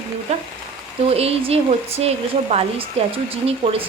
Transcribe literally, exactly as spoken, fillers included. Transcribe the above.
ভিউটা। তো এই যে হচ্ছে এগুলো সব বালির স্ট্যাচু যিনি করেছিলেন।